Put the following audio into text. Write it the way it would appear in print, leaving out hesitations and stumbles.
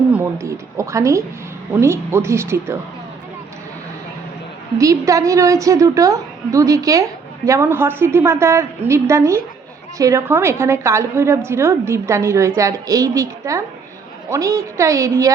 মন্দির, ওখানেই উনি অধিষ্ঠিত। দীপদানি রয়েছে দুটো দুদিকে, যেমন হরসিদ্ধি মাতার দীপদানি সেরকম এখানে কালভৈরবজিরও দীপদানি রয়েছে। আর এই দিকটা অনেকটা এরিয়া।